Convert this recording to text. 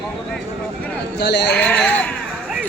చాలే.